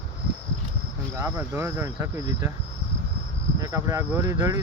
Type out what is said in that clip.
કેમ કે આપણે ધોળે ધોળે થકી દીધા. એક આપણે આ ગોરી ધોળી.